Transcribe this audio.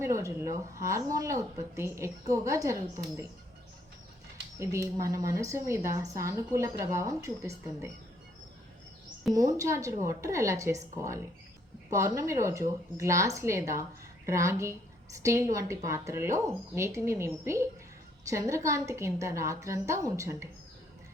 రోజుల్లో హార్మోన్ల ఉత్పత్తి ఎక్కువగా జరుగుతుంది. ఇది మన మనసు మీద సానుకూల ప్రభావం చూపిస్తుంది. Moon charged water ఎలా చేసుకోవాలి? పౌర్ణమి రోజు గ్లాస్ లేదా రాగి, స్టీల్ వంటి పాత్రలో నీటిని నింపి చంద్రకాంతి కింద రాత్రంతా ఉంచండి.